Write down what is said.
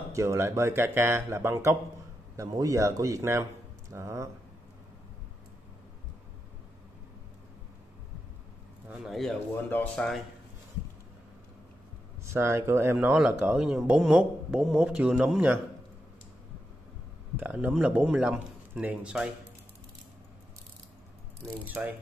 Chừa lại BKK là Bangkok, là múi giờ của Việt Nam. Đó. Đó, nãy giờ quên đo size. Size của em nó là cỡ như 41, 41 chưa núm nha. Cả núm là 45, niềng xoay. Niềng xoay.